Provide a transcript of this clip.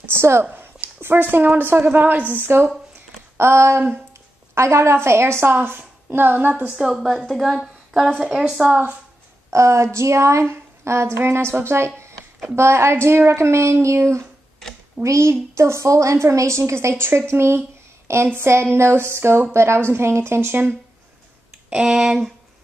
So, first thing I want to talk about is the scope. I got it off of Airsoft. No, not the scope, but the gun. Got it off of Airsoft GI. It's a very nice website. But I do recommend you read the full information because they tricked me and said no scope, but I wasn't paying attention. And